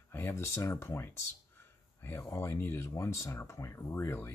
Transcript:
I have the center points. All I need is one center point, really.